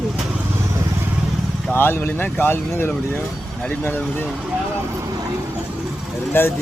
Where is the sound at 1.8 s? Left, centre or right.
Left.